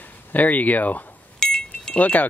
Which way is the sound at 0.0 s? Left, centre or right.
Left.